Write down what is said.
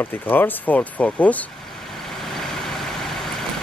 Arctic Horse Ford Focus.